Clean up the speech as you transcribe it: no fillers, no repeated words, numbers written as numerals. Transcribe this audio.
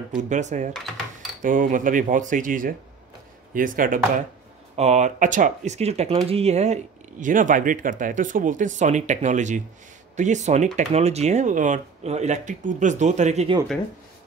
Toothbrush है यार, तो मतलब ये बहुत सही चीज़ है। ये इसका डब्बा है। और अच्छा, इसकी जो टेक्नोलॉजी ये है, ये ना वाइब्रेट करता है, तो इसको बोलते हैं सोनिक टेक्नोलॉजी। तो ये सोनिक टेक्नोलॉजी है। इलेक्ट्रिक टूथब्रश दो तरीके के होते हैं।